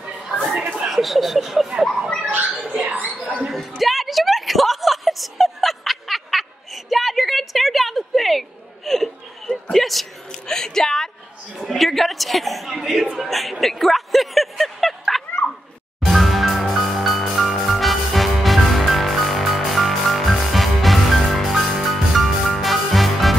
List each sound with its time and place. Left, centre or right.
0.6 s a sound: right
0.8 s speech: centre
2.2 s speech: right
3.5 s a sound: centre
11.5 s a woman's voice: centre
16.1 s music: centre